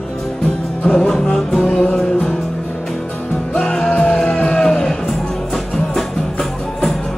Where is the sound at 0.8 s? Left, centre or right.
Centre.